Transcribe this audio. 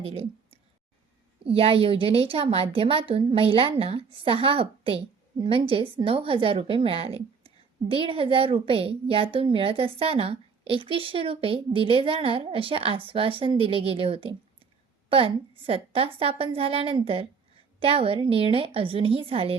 दिले. या योजनेच्या माध्यमातून महिलांना 6 हप्ते म्हणजेच 9,000 रुपये मिळाले. 1,500 रुपये यातून मिळत असताना 2,100 रुपये दिले जाणार असे आश्वासन दिले गेले होते. पण सत्ता स्थापन झाल्यानंतर त्यावर निर्णय अजूनही झालेला.